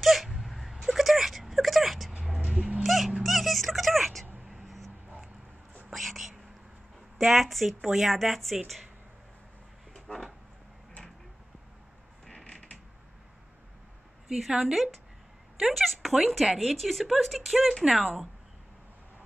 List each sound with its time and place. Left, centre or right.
0.0 s whimper: centre
2.1 s vehicle: centre
2.8 s dog: centre
3.3 s music: centre
4.5 s vehicle: centre
5.9 s whispering: centre
7.2 s speech: centre
9.9 s a sound: centre
12.4 s creak: left
14.2 s speech: centre